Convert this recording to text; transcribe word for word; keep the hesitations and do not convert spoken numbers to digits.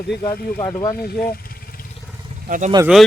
બધી ગાડીઓ કાઢવાની છે. આ તમે જોઈ.